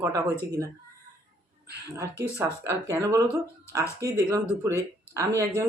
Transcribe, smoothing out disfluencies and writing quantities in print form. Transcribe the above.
কটা হয়েছে কিনা। আর কি আর কেন বলো তো, আজকেই দেখলাম দুপুরে আমি একজন।